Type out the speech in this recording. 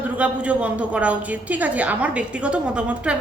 দুর্গাপুজো বন্ধ করা উচিত। ঠিক আছে, আমার ব্যক্তিগত মতামতটা।